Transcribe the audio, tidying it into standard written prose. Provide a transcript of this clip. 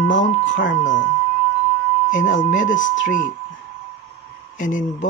Mount Carmel, in Almeda Street, and in